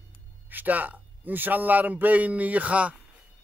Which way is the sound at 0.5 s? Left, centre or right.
Right.